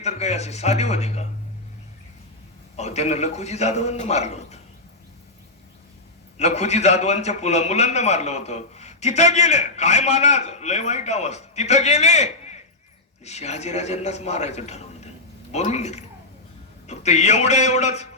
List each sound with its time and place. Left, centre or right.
0.0 s a man's voice: left
2.7 s a man's voice: left
6.3 s a man's voice: left